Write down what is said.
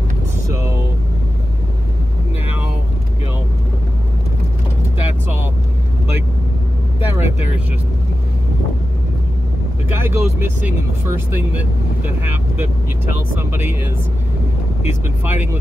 So now, you know, that's all. Like, that right there is just, the guy goes missing, and the first thing that you tell somebody is he's been fighting with